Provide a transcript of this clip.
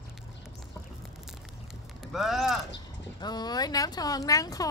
เบอร์ โอ้ยน้ำทองนั่งคอ